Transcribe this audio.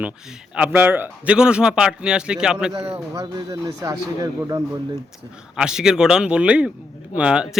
আপনার যে কোনো সময় পাট নিয়ে আসলে কি আপনার ওভারব্রিজের নিচে আশিকের গোডাউন বললেই। আশিকের গোডাউন বললেই।